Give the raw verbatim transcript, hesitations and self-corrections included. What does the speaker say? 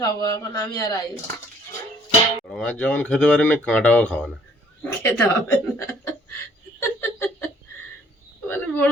খাবো এখন আমি আর আয়ুষ। বড় মাছ যখন খেতে পারি না, কাঁটাও খাওয়া না। খেতে হবে না, মানে বড়।